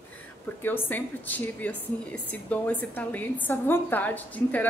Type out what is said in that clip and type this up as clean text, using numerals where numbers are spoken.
Porque eu sempre tive, assim, esse dom, esse talento, essa vontade de interagir.